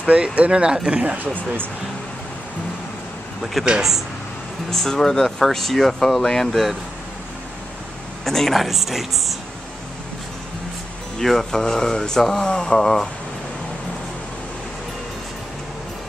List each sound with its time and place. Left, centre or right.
0.0 s speech: right
1.1 s speech: right
3.6 s speech: centre
8.3 s speech: centre
8.6 s speech: centre
11.1 s speech: centre